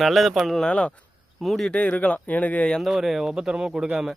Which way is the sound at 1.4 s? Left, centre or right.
Centre.